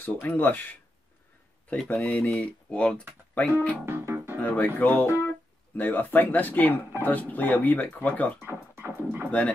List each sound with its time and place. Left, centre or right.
0.0 s speech: left
1.7 s speech: centre
3.8 s music: right
4.4 s speech: left
8.7 s speech: right